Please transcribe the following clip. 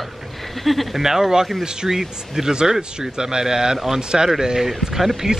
And now we're walking the streets, the deserted streets, I might add, on Saturday. It's kind of peaceful.